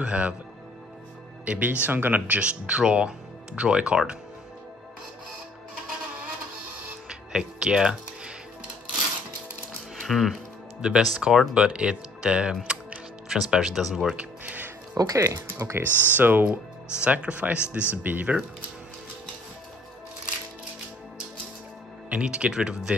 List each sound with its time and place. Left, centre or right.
0.0 s speech: right
1.4 s speech: right
7.1 s music: centre
10.0 s speech: centre
10.8 s speech: centre
14.1 s music: right
15.0 s speech: right
15.6 s speech: right
15.9 s speech: left
16.2 s speech: right
22.1 s speech: centre